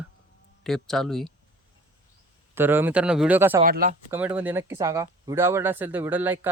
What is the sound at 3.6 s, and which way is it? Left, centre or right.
Speech, right.